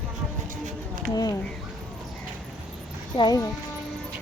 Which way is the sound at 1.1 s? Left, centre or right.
Left.